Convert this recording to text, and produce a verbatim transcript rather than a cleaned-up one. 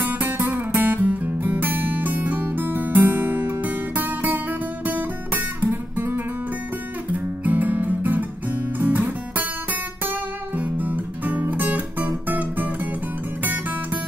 (no speech)